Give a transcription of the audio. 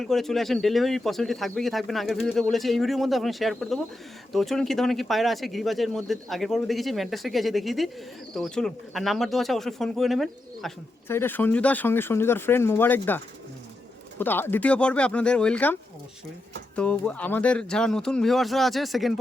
করে চলে আসেন। ডেলিভারি পসিবিলিটি থাকবে কি থাকবে না আগের ভিডিওতে বলেছি, এই ভিডিওর মধ্যে আপনাকে শেয়ার করে দেবো। তো চলুন, কী ধরনের কি পায়রা আছে গিরিবাজের মধ্যে আগের পর্বে দেখেছি, ম্যাড্রাসে কি আছে দেখিয়ে দিই। তো চলুন, আর নাম্বার দেওয়া আছে, অবশ্যই ফোন করে নেবেন। আসুন। স্যার, এটা সঞ্জুদার সঙ্গে সঞ্জুদার ফ্রেন্ড মোবারক দা। তো দ্বিতীয় পর্বে আপনাদের welcome. অবশ্যই। তো আমাদের যারা নতুন ভিউয়ার্সরা আছে সেকেন্ড।